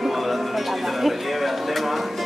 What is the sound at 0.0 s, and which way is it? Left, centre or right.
Music, centre.